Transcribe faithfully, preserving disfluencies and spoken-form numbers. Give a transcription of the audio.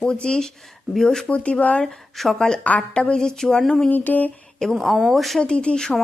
পঁচিশ বৃহস্পতিবার সকাল আটটা বেজে চুয়ান্ন মিনিটে এবং অমাবস্যা তিথি।